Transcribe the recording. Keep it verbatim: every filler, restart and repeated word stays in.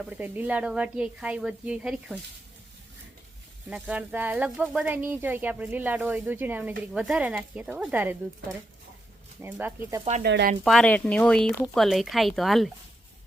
આપણે તો લીલાડો વાટીએ ખાઈ બધી હરખું, નકર લગભગ બધા ની જ હોય કે આપણે લીલાડો હોય, દૂધને અમને જરીક વધારે નાખીએ તો વધારે દૂધ કરે, ને બાકી તો પાડડા ને પારેટ ને હોય હુકલ ખાઈ તો હાલે.